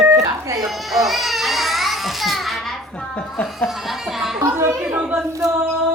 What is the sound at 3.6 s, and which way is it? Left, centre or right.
Speech, centre.